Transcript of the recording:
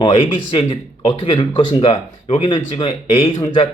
ABC에 이제 어떻게 넣을 것인가. 여기는 지금 A 상자,